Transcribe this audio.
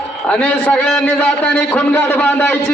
आणि सगळ्यांनी जाताना खुनगाठ बांधायची.